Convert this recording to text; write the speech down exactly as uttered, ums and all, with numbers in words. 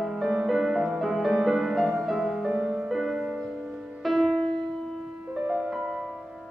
(no speech)